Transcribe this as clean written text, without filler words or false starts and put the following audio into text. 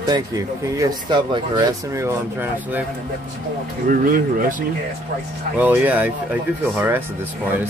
Thank you. Can you guys stop like harassing me while I'm trying to sleep? Are we really harassing you? Well, yeah, I do feel harassed at this point.